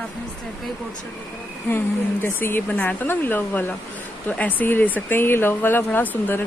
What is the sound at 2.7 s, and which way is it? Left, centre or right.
Speech, left.